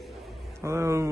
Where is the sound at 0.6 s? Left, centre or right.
Centre.